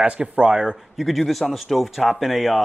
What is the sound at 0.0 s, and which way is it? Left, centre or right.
Speech, right.